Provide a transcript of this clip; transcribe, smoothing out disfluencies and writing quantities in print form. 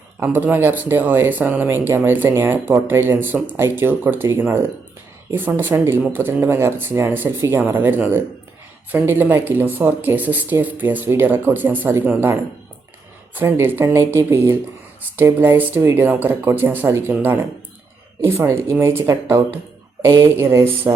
50 മെഗാപിക്സലിന്റെ OIS അടങ്ങുന്ന main ക്യാമറയിൽ തന്നെയാണ് പോർട്രേറ്റ് ലെൻസും iQOO കൊടുത്തിരിക്കുന്നത്. ഈ ഫോണിന്റെ ഫ്രണ്ടിൽ 32 മെഗാ പിക്സലിന്റെയാണ് സെൽഫി ക്യാമറ വരുന്നത്. ഫ്രണ്ടിലും ബാക്കിലും 4K 60 FPS video record ചെയ്യാൻ സാധിക്കുന്നതാണ്. ഫ്രണ്ടിൽ 1080pയിൽ സ്റ്റേബിലൈസ്ഡ് വീഡിയോ നമുക്ക് റെക്കോർഡ് ചെയ്യാൻ സാധിക്കുന്നതാണ്. ഈ ഫോണിൽ image cutout, AI eraser.